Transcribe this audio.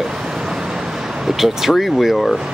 It's a three-wheeler.